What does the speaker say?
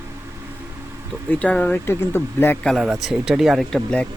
তো এটার আরেকটা কিন্তু ব্ল্যাক কালার আছে, এটারই আরেকটা ব্ল্যাক।